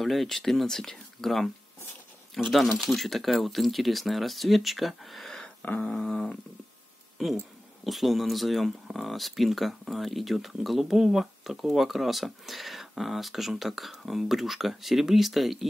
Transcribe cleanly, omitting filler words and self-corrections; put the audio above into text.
Составляет 14 грамм. В данном случае такая вот интересная расцветочка. Ну, условно назовем, спинка идет голубого такого окраса, скажем так, брюшко серебристое. И